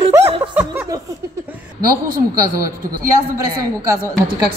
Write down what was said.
Много хубаво съм го казала ето тук. И аз добре съм го казала. А ти как